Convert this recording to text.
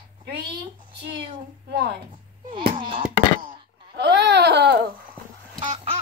3, 2, 1. Oh.